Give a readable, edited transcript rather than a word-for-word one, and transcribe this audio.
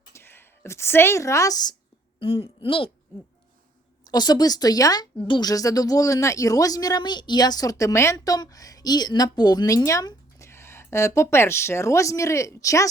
В цей раз, ну, особисто я дуже задоволена і розмірами, і асортиментом, і наповненням. По-перше, розміри.